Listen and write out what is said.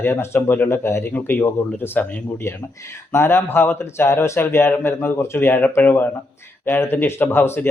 നഷ്ടം പോലെയുള്ള കാര്യങ്ങൾക്ക് യോഗമുള്ളൊരു സമയം കൂടിയാണ്. നാലാം ഭാവത്തിൽ ചാരവശാൽ വ്യാഴം വരുന്നത് കുറച്ച് വ്യാഴപ്പിഴവാണ്. വ്യാഴത്തിന്റെ ഇഷ്ടഭാവസ്ഥിതി.